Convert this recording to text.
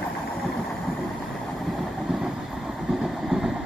(no speech)